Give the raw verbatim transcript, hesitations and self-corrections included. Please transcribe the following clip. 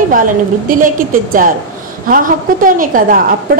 వాళ్ళని వృద్ధిలోకి తెచ్చారు. ఆ హక్కుతోనే కదా అప్పుడు.